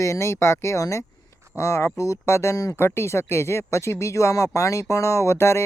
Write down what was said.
એ નહીં પાકે અને આપણું ઉત્પાદન ઘટી શકે છે. પછી બીજું, આમાં પાણી પણ વધારે.